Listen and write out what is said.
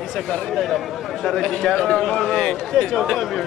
Esa carreta de la. Está re chicharrón, gordo.